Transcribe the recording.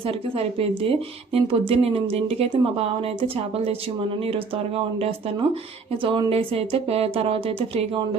సరికి సరిపోద్ది. నేను పొద్దున్న 8ంటికి అయితే మా బావనైతే చేపలు తెచ్చిమన్నాను. ఈరోజు త్వరగా వండేస్తాను. సో వండేసి అయితే తర్వాత అయితే ఫ్రీగా.